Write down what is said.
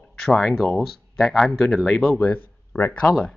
triangles that I'm going to label with red color.